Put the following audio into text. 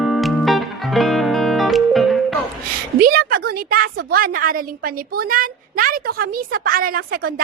Bilang pagunita sa buwan ng Araling Panlipunan, narito kami sa Paaralang Sekundarya.